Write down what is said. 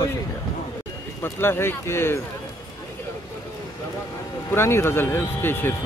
एक मतला है कि पुरानी गज़ल है, उसके शेर।